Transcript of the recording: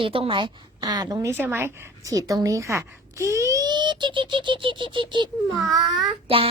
ฉีดตรงไหน ตรงนี้ใช่ไหม ฉีดตรงนี้ค่ะจี๊ดจี๊ดจี๊ดจี๊ดจี๊ดจี๊ดจี๊ด หมอ จ้า